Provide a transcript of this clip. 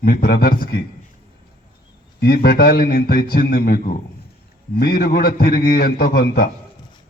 మీ బ్రదర్స్కి ఈ బెటాలియన్ ఇంత ఇచ్చింది మీకు, మీరు కూడా తిరిగి ఎంతో కొంత.